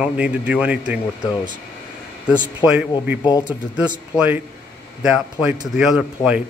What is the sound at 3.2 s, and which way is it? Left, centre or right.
Speech, centre.